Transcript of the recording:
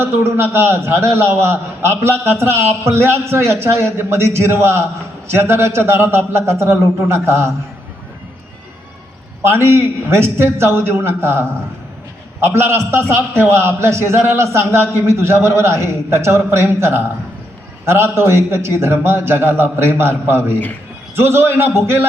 तोडू नका, झाडं लावा. आपला कचरा आपल्याच याच्या मध्ये जिरवा. शेजाऱ्याच्या दारात आपला कचरा लोटू नका. पाणी वेस्टेज जाऊ देऊ नका. आपला रस्ता साफ ठेवा. आपल्या शेजाऱ्याला सांगा की मी तुझ्याबरोबर आहे, त्याच्यावर प्रेम करा. खरा तो एकची धर्म, जगाला प्रेम अर्पावे. जो जो आहे ना भुकेला.